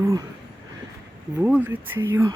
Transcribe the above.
Вулицею.